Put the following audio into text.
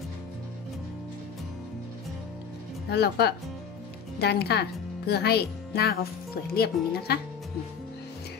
แล้วเราก็ ดันค่ะเพื่อให้หน้าเขาสวยเรียบอย่างนี้นะคะ